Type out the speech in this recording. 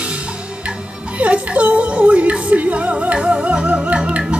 也所为情。